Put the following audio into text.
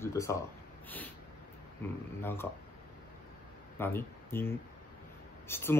じでさ、うん、なんか、何質問。